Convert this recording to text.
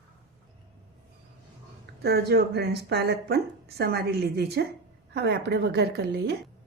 તો જો ફ્રેન્ડ્સ, પાલક પણ સમારી લીધી છે. હવે આપણે વઘાર કરી લઈએ.